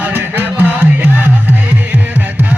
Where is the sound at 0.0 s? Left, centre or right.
Right.